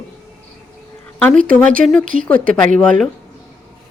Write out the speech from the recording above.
আমি তোমার জন্য কি করতে পারি বলো?